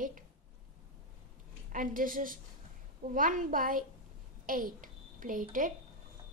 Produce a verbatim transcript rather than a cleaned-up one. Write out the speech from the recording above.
And this is one by eight plated.